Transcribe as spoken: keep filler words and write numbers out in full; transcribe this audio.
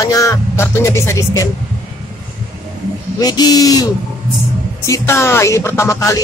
Hanya kartunya bisa di scan. Widih, Cita, ini pertama kali.